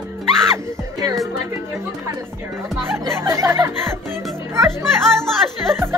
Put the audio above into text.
Scared, Brecken, you look kind of scared. I'm not gonna lie. He just brushed my eyelashes.